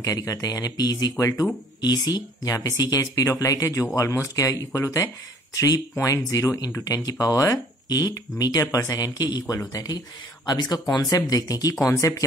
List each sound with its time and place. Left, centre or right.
0.0 s speech: left